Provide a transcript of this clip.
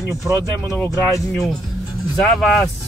Prodajemo novogradnju za vas.